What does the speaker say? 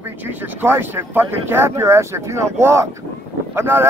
Be Jesus Christ and fucking cap your ass if you don't walk. I'm not.